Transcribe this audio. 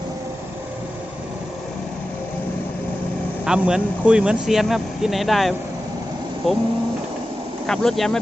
ทำเหมือนคุยเหมือนเซียนครับที่ไหนได้ ผม ขับรถยังไม่